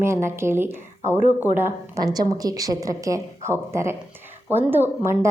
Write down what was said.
ಕೇಳಿ ಅವರೂ ಕೂಡ ಪಂಚಮುಖಿ ಕ್ಷೇತ್ರಕ್ಕೆ ಹೋಗ್ತಾರೆ. ಒಂದು ಮಂಡಲ.